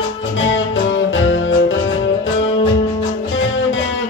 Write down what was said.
(no speech)